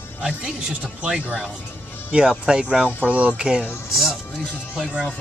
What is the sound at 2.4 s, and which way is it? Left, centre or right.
Speech, right.